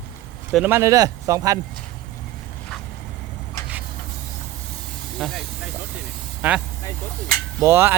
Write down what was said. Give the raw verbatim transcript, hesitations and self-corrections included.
เติมน้ำมันเลยเด้อสองพัน ได้ได้สดดิ ฮะ ได้สดดิ บอ